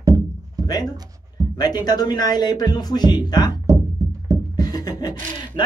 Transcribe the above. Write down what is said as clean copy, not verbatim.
Tá vendo? Vai tentar dominar ele aí pra ele não fugir, tá?